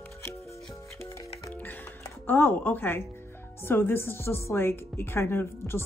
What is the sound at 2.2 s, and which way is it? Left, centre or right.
Speech, left.